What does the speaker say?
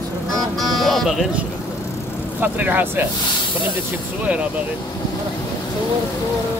باغي نشرب خاطري العصير، باغي ندير شي تصويره، باغي صور صور.